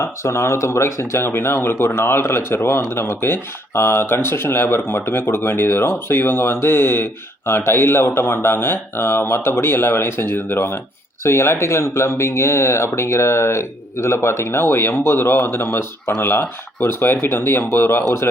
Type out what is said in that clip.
So 450 ரூபாய்க்கு செஞ்சாங்க அப்படின்னா அவங்களுக்கு ஒரு 4.5 லட்ச ரூபா வந்து நமக்கு கன்ஸ்ட்ரக்ஷன் லேபருக்கு மட்டுமே கொடுக்க வேண்டியது வரும். ஸோ இவங்க வந்து டைலில் ஒட்ட மாட்டாங்க, மற்றபடி எல்லா வேலையும் செஞ்சு தந்துடுவாங்க. So electrical and plumbing அப்படிங்கிற இதில் பார்த்தீங்கன்னா ஒரு 80 ரூபா வந்து நம்ம பண்ணலாம். ஒரு ஸ்கொயர் ஃபீட் வந்து 80 ரூபா. ஒரு சில.